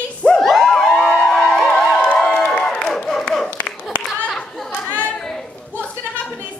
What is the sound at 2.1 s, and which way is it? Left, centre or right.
Crowd, centre.